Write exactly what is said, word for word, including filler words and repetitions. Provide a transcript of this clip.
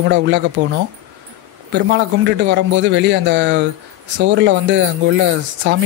கும்பிட உள்ளாக்க போகணும். பெருமாளை கும்பிட்டுட்டு வரும்போது வெளியே அந்த சுவரில் வந்து அங்கே உள்ள சாமி.